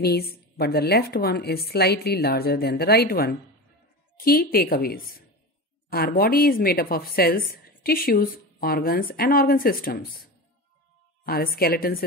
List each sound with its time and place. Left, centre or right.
0.0 s a woman's voice: left
11.2 s a woman's voice: left